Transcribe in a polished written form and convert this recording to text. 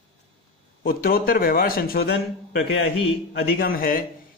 उत्तरोत्तर व्यवहार संशोधन प्रक्रिया ही अधिगम है।